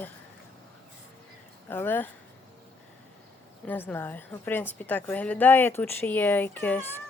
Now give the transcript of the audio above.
Але не знаю. Ну, в принципі, так виглядає. Тут ще є якесь.